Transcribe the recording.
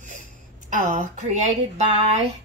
Created by